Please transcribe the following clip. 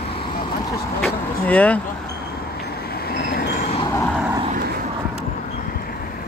Иә.